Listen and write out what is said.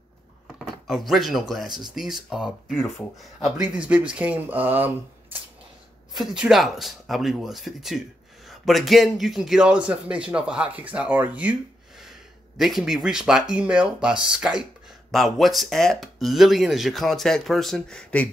Original glasses. These are beautiful. I believe these babies came $52. I believe it was 52. But again, you can get all this information off of hotkicks.ru. They can be reached by email, by Skype, by WhatsApp. Lillian is your contact person. They